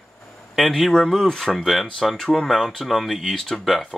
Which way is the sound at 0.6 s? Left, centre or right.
Centre.